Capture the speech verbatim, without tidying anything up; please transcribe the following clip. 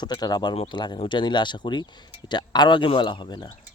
ছোটো একটা রাবার মতো লাগে না, ওইটা নিলে আশা করি এটা আরও আগে ময়লা হবে না।